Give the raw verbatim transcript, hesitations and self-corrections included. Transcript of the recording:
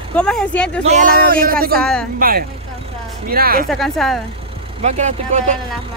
¿Cómo se siente usted? No, ya la veo bien cansada. Con... Vaya. Muy cansada. Mira. ¿Está cansada? Va que la estoy.